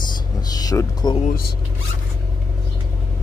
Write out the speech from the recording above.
This should close.